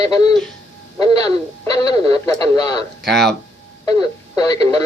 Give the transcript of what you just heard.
มันย่านมันบูดว่าซั่นว่า ครับ มันปล่อยขึ้นมา